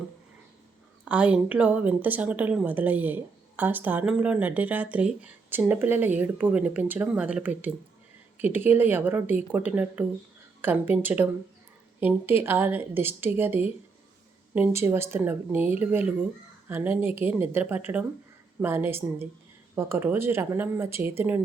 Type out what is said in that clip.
ఆ ఇంట్లో వింత సంఘటనలు మొదలయ్యాయి. ఆ స్థానంలో నడిరాత్రి చిన్నపిల్లల ఏడుపు వినిపించడం మొదలుపెట్టింది. కిటికీలు ఎవరో ఢీకొట్టినట్టు కంపించడం, ఇంటి ఆ దిష్టిగది నుంచి వస్తున్న నీలి వెలుగు. అనన్యకి నిద్ర పట్టడం మానేసింది. ఒకరోజు రమణమ్మ చేతి నుండి.